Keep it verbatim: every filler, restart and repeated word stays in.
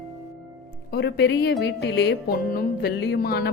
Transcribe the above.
ஒரு பெரிய வீட்டிலே பொன்னும் வெள்ளியுமான.